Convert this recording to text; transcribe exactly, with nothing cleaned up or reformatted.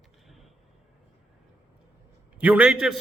United.